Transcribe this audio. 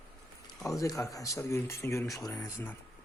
Alacak arkadaşlar, görüntüsünü görmüş olur en azından.